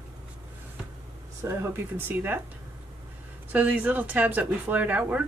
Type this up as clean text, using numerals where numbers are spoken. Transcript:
So I hope you can see that. So these little tabs that we flared outward,